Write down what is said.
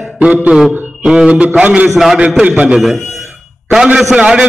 ಇವತ್ತು ಒಂದು ಕಾಂಗ್ರೆಸ್ ಆಡಳಿತ ಇಲ್ಲಿ ಬಂದಿದೆ. ಕಾಂಗ್ರೆಸ್ ಆಡಳಿತ.